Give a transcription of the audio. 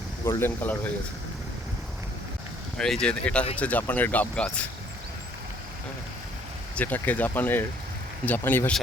Golden colour হয়ে গেছে। আর এই যে এটা হচ্ছে জাপানের গাব গাছ, হ্যাঁ, যেটাকে জাপানি ভাষায়।